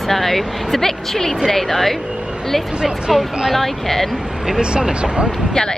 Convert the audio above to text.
So it's a bit chilly today though. A little bit cold for my liking. In the sun it's alright. Yeah, like